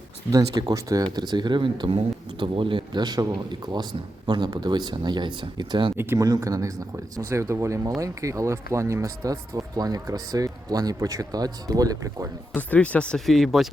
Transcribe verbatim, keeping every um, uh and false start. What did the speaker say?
Студентське коштує тридцять гривень, тому доволі дешево і класно. Можна подивитися на яйця і те, які малюнки на них знаходяться. Музей доволі маленький, але в плані мистецтва, в плані краси, в плані почитати доволі прикольний. Зустрівся з Софією.